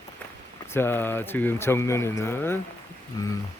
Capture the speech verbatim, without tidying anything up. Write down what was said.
자, 지금 정면에는 음,